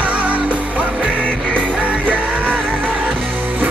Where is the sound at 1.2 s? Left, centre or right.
Left.